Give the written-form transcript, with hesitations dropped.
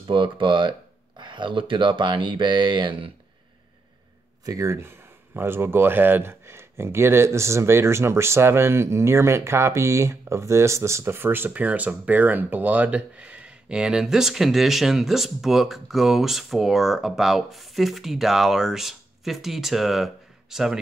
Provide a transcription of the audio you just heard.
Book, but I looked it up on eBay and figured might as well go ahead and get it. This is Invaders number 7, near mint copy of this. This is the first appearance of Baron Bludd. And in this condition, this book goes for about $50, $50 to $75.